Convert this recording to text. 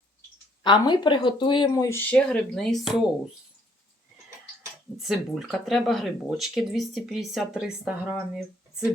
А ми приготуємо ще грибний соус. Цибулька треба, грибочки 250-300 грамів.